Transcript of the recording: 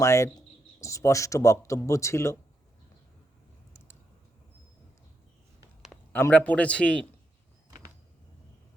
মায়ের স্পষ্ট বক্তব্য ছিল। আমরা পড়েছি।